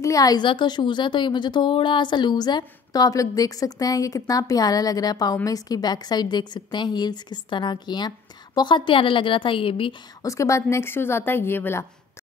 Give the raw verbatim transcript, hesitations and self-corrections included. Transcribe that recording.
आइज़ा का शूज़ है तो ये मुझे थोड़ा सा लूज़ है, तो आप लोग देख सकते हैं ये कितना प्यारा लग रहा है पाँव में। इसकी बैक साइड देख सकते हैं, हील्स किस तरह की हैं, बहुत प्यारा लग रहा था ये भी। उसके बाद नेक्स्ट शूज़ आता है ये वाला।